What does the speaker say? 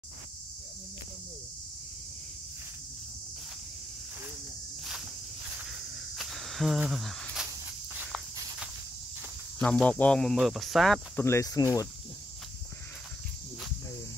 នាំបងមកមើលប្រាសាទទន្លេស្ងួត។